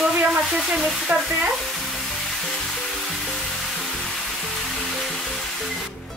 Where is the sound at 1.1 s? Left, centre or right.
Right.